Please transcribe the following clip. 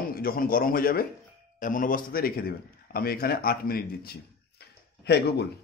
যখন গরম হয়ে যাবে এমন অবস্থাতে রেখে দেবেন। আমি এখানে 8 মিনিট দিচ্ছি। Hey Google.